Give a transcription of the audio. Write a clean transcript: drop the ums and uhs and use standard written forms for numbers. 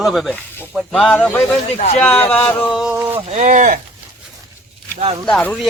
ભાઈ, મારો ભાઈ બંધ રિક્ષા વાળો હે. દારૂ. દારૂ.